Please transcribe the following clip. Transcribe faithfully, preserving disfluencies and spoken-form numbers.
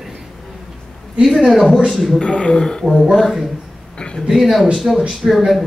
Even though the horses were, were, were working, the B and O was still experimenting.